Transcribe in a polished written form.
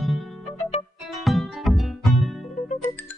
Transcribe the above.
(no speech)